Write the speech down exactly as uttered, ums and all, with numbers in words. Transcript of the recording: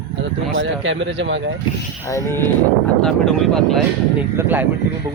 आता तो माझ्या कॅमेऱ्याच्या मागे आहे आणि आता आम्ही डोंगरी पार्कला आहे आणि इथलं क्लायमेट तुम्ही बघू.